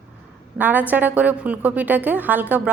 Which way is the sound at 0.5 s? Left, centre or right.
Centre.